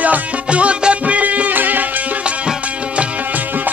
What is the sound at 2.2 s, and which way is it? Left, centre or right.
Music, right.